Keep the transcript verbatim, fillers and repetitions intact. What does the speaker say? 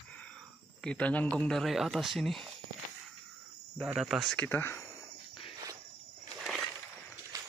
Kita nyanggong dari atas ini. Udah ada tas kita.